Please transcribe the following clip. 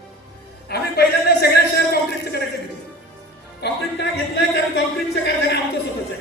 आम्ही पहिल्यांदा सगळ्या शहर कॉन्क्रीटचं करायचं घेतलं. कॉन्क्रीट का घेतलंय? कारण कॉन्क्रीटचा कारखाना आमचा स्वतःचा आहे.